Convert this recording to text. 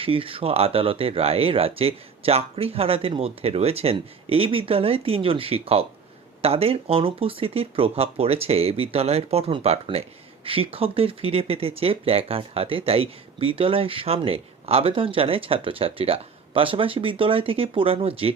শীর্ষ আদালতের রায়ে রাজ্যে চাকরিহারাদের মধ্যে রয়েছেন এই বিদ্যালয়ে তিনজন শিক্ষক। তাদের অনুপস্থিতির প্রভাব পড়েছে বিদ্যালয়ের পঠন পাঠনে। শিক্ষকদের ফিরে পেতে চেয়ে প্ল্যাকার্ড হাতে তাই বিদ্যালয়ের সামনে আবেদন জানায় ছাত্রছাত্রীরা। পাশাপাশি বিদ্যালয় থেকে পুরানো যে